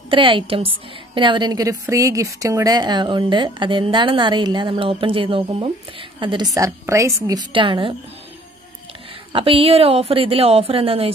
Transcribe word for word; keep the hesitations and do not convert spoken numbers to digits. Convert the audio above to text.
ഇത്രയും ഐറ്റംസ്. പിന്നെ അവരെനിക്കൊരു ഫ്രീ ഗിഫ്റ്റും കൂടെ ഉണ്ട്. അതെന്താണെന്ന് അറിയില്ല, നമ്മൾ ഓപ്പൺ ചെയ്ത് നോക്കുമ്പം അതൊരു സർപ്രൈസ് ഗിഫ്റ്റാണ്. അപ്പോൾ ഈ ഒരു ഓഫർ, ഇതിലെ ഓഫർ എന്താണെന്ന് വെച്ചാൽ